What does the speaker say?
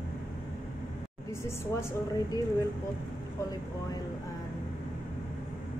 This is washed already. We will put olive oil and